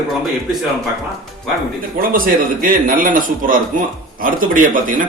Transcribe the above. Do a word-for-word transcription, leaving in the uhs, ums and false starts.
குழம்பு எப்படி செய்யலாம்னு பார்க்கலாம் வாங்க. இந்த குழம்பு செய்யறதுக்கு நல்லெண்ணெய் சூப்பராக இருக்கும். அடுத்தபடியாக பார்த்தீங்கன்னா.